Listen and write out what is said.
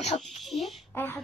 حط كثير.